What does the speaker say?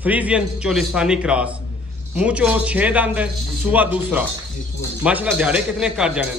Friesian Cholistani cross, मुंह चो 6 दंद है, सुआ दूसरा। माशाल्लाह। दिहाड़े कितने कर जाने?